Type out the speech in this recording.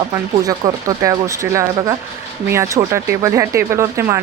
आपण पूजा करतो त्या गोष्टीला. बघा, मी हा छोटा टेबल ह्या टेबलवरती.